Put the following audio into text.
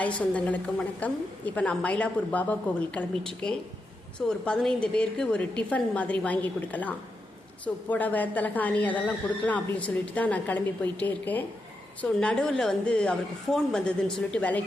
Hi சொந்தங்களுக்கும் வணக்கம். இப்போ நான் மயிலாப்பூர் பாபா கோவில் கிளம்பிட்டுருக்கேன். ஸோ ஒரு 15 பேருக்கு ஒரு டிஃபன் மாதிரி வாங்கி கொடுக்கலாம். ஸோ புடவை, தலகாணி அதெல்லாம் கொடுக்கலாம் அப்படின்னு சொல்லிட்டு தான் நான் கிளம்பி போயிட்டே இருக்கேன். ஸோ நடுவில் வந்து அவருக்கு ஃபோன் வந்ததுன்னு சொல்லிட்டு வேலைக்கு.